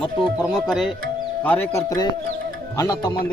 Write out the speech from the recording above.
ಮತ್ತು ಪ್ರಮುಖರೇ, ಕಾರ್ಯಕರ್ತರೇ, ಅಣ್ಣ ತಮ್ಮಂದಿರೇ.